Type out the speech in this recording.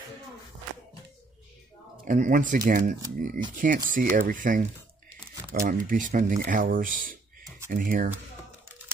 And once again, you can't see everything. You'd be spending hours in here.